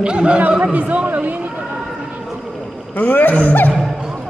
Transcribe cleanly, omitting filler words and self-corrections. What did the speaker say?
Lo kha ti zawng loin.